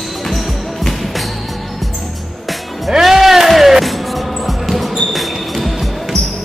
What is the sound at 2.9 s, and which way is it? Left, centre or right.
Music, centre.